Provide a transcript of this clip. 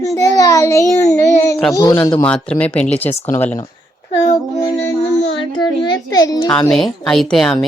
ప్రభువునందు మాత్రమే పెండ్లి చేసుకునవలెను. ప్రభువునందు మాత్రమే పెళ్లి. ఆమె అయితే ఆమె.